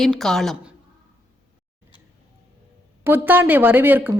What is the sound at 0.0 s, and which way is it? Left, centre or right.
Speech, centre.